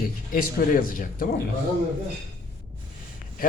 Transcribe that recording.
SQL'e yazacak, tamam mı? Baran nerede?